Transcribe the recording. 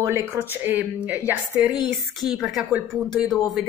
Le croci, gli asterischi, perché a quel punto io devo vedere.